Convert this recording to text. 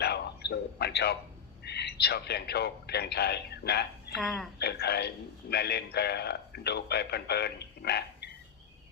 เรามันชอบเสี่ยงโชคเสี่ยงชัยนะ ค่ะ ใครไม่เล่นก็ดูไปเพลินๆนะ